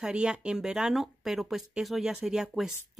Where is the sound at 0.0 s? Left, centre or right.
Centre.